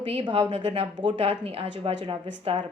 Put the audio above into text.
ભાવનગરના બોટાદની આજુબાજુના વિસ્તાર.